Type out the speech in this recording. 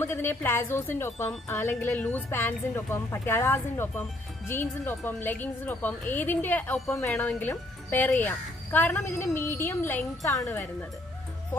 നമുക്കിതിനെ പ്ലാസോസിന്റെ ഒപ്പം അല്ലെങ്കിൽ ലൂസ് പാൻസിന്റെ ഒപ്പം, പട്യാലാസിന്റെ ഒപ്പം, ജീൻസിന്റെ ഒപ്പം, ലെഗിങ്സിന്റെ ഒപ്പം, ഏതിന്റെ ഒപ്പം വേണമെങ്കിലും പെയർ ചെയ്യാം. കാരണം ഇതിന്റെ മീഡിയം ലെങ്ത് ആണ് വരുന്നത്.